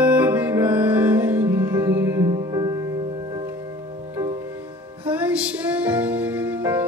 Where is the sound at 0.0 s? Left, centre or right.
Centre.